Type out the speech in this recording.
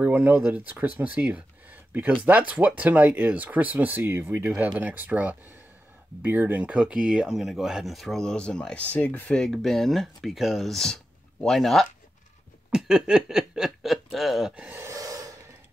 Everyone know that it's Christmas Eve, because that's what tonight is, Christmas Eve. We do have an extra beard and cookie. I'm going to go ahead and throw those in my Sig Fig bin, because why not?